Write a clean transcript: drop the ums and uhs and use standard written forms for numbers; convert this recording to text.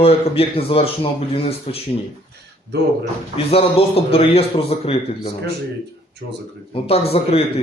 Як об'єкт незавершеного будівництва чи ні? Добре. І зараз доступ до реєстру закритий для нас. Скажіть, чого закриті? Ну так закритий.